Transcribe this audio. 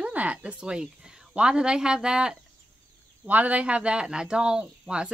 Doing that this week. Why do they have that? Why do they have that and I don't? Why is